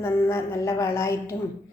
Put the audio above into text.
നല്ല വളമായിട്ടും.